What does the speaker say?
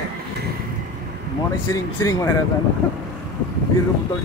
म नै सिरिङ सिरिङ बनाएर जानु। बियरको बोतल।